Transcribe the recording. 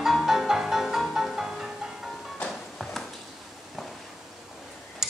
(no speech)